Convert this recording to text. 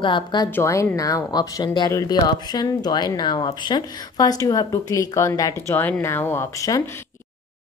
आपका join now option. There will be option join now option. First you have to click on that join now option.